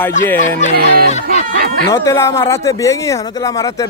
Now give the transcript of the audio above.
Jenny. No te la amarraste bien, hija, no te la amarraste.